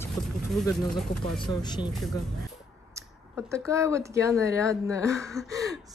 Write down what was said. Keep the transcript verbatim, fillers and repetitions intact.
Типа тут выгодно закупаться, вообще нифига. Вот такая вот я нарядная.